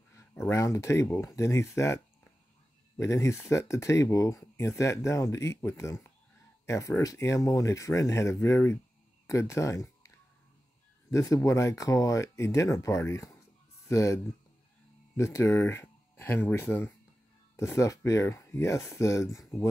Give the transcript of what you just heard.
around the table. Then he set the table and sat down to eat with them. At first, Elmo and his friend had a very good time. "This is what I call a dinner party," said Mr. Henderson, the stuffed bear. "Yes," said